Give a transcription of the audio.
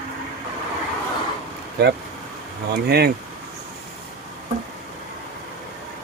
ครับ หอมแห้ง